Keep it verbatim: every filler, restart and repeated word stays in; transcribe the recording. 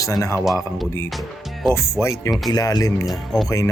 Na nahawakan ko dito. Off-white yung ilalim niya. Okay.